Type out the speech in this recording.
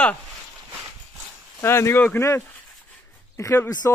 Нигоҳ кунед, ин хел усто.